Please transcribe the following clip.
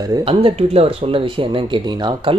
அந்த ட்வீட்ல அவர் சொல்ல விஷயம் என்னன்னு கேட்டீங்கன்னா,